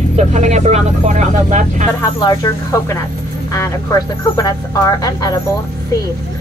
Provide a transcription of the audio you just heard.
So coming up around the corner on the left hand, have larger coconuts. And of course the coconuts are an edible seed.